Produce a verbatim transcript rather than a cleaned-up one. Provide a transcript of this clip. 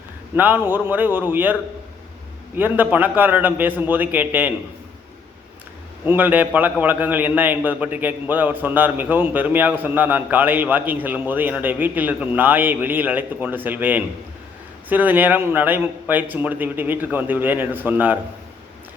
நான் ஒரு முறை ஒரு உயர் உயர்ந்த பணக்காரரிடம் பேசும்போது கேட்டேன், உங்களுடைய பழக்க வழக்கங்கள் என்ன என்பது பற்றி கேட்கும்போது அவர் சொன்னார், மிகவும் பெருமையாக சொன்னார், நான் காலையில் வாக்கிங் செல்லும்போது என்னுடைய வீட்டில் இருக்கும் நாயை வெளியில் அழைத்து கொண்டு செல்வேன், சிறிது நேரம் நடை பயிற்சி முடித்துவிட்டு வீட்டிற்கு வந்து விடுவேன் என்று சொன்னார்.